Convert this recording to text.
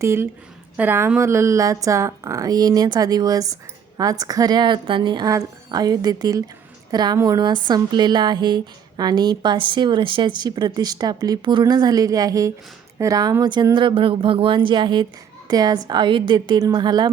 रामलल्लाचा येण्याचा दिवस. आज खऱ्या अर्थाने आज अयोध्येतील रामवनवास संपलेला आहे आणि 500 वर्षाची प्रतिष्ठा आपली पूर्ण झालेली आहे. रामचंद्र भगवान जे आहेत ते आज अयोध्येतील महाला.